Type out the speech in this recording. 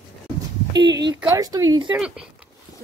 I kao što vidite,